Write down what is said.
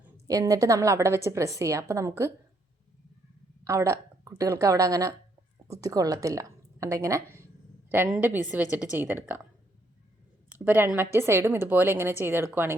എന്നിട്ട് നമ്മൾ അവിടെ വെച്ച് പ്രസ് ചെയ്യുക. അപ്പോൾ നമുക്ക് അവിടെ കുട്ടികൾക്ക് അവിടെ അങ്ങനെ കുത്തിക്കൊള്ളത്തില്ല. കണ്ടിങ്ങനെ രണ്ട് പീസ് വെച്ചിട്ട് ചെയ്തെടുക്കാം. അപ്പോൾ മറ്റേ സൈഡും ഇതുപോലെ ഇങ്ങനെ ചെയ്തെടുക്കുവാണെങ്കിൽ.